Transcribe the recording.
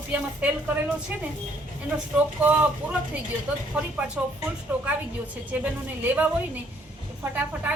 રૂપિયામાં સેલ કરેલો છે ને, એનો સ્ટોક પૂરો થઈ ગયો, તો ફરી પાછો ફૂલ સ્ટોક આવી ગયો છે. જે બહેનોને લેવા હોય ને એ ફટાફટ.